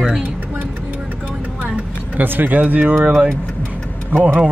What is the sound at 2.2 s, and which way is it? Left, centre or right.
Speech, right.